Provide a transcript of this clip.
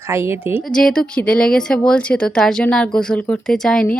খাইয়ে দিই। তো যেহেতু খিদে লেগেছে বলছে, তো তার জন্য আর গোসল করতে যায়নি।